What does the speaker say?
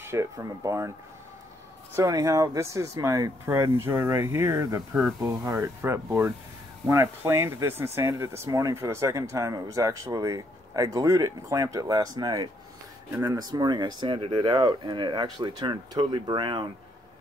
Shit from a barn. So anyhow, this is my pride and joy right here, the Purpleheart fretboard. When I planed this and sanded it this morning for the second time, it was actually, I glued it and clamped it last night. And then this morning I sanded it out and it actually turned totally brown.